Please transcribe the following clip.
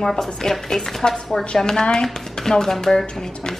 More about this Ace of Cups for Gemini, November 2024.